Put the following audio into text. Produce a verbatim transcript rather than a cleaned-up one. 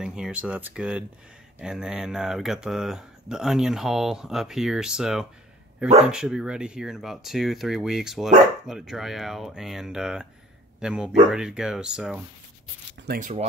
Here, so that's good. And then uh, we got the, the onion haul up here, so everything should be ready here in about two, three weeks. We'll let it, let it dry out, and uh, then we'll be ready to go. So thanks for watching.